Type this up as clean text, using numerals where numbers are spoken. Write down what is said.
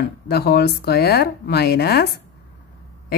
The whole square minus.